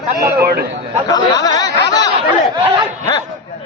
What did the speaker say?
Mupadu.